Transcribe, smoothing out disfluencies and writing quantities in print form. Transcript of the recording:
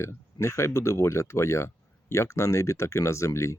Нехай буде воля Твоя, як на небі, так і на землі.